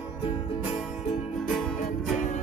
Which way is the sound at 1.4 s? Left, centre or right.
Centre.